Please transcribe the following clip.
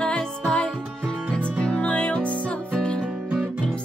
Flies by, like to be my old self again. But I'm